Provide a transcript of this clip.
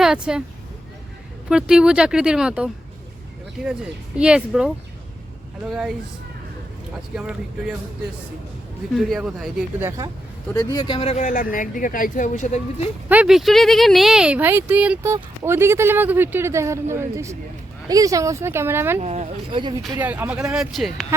আছে পুরো ত্রিভুজ আকৃতির মতো। এবার ঠিক আছে। Yes bro. Hello guys, আজকে আমরা ভিক্টোরিয়া ঘুরতে এসেছি। ভিক্টোরিয়া কোথায়? এদিকে একটু দেখা। তোরে দিয়ে ক্যামেরা করে লাভ নেই, একদিকে কাইত হয়ে বসে থাকবি তুই। ভাই ভিক্টোরিয়া দিকে নেই ভাই, তুই তো ওদিকে, তাহলে আমাকে ভিক্টোরিয়া দেখানোর জন্য বলছিস। দেখেছিস সমস্ত ক্যামেরাম্যান? হ্যাঁ, ওই যে ভিক্টোরিয়া আমাকে দেখা যাচ্ছে।